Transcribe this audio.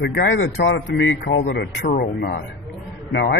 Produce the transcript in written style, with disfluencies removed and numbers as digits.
The guy that taught it to me called it a Turrall knot. Now, I